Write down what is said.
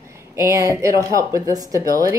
And it'll help with the stability.